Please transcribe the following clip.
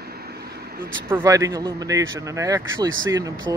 It's providing illumination, and I actually see an employee.